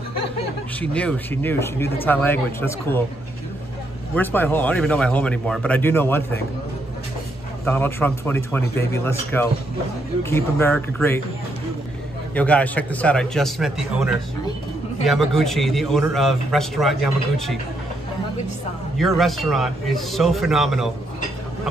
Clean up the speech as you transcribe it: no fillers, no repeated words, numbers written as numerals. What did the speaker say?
She knew the Thai language. That's cool. Where's my home? I don't even know my home anymore, but I do know one thing. Donald Trump 2020, baby. Let's go. Keep America great. Yo, guys, check this out. I just met the owner, Yamaguchi, the owner of Restaurant Yamaguchi. Your restaurant is so phenomenal. I'm